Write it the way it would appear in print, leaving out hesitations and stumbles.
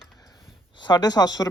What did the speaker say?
750۔